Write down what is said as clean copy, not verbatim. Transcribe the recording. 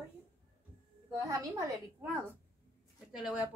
Y con esa misma le licuado. Este le voy a